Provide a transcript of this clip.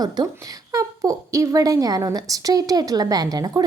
കൊടുത്തു. അപ്പോൾ ഇവിടെ ഞാനൊന്ന് സ്ട്രെയിറ്റ് ആയിട്ടുള്ള ബാൻഡാണ് കൊടുത്തത്.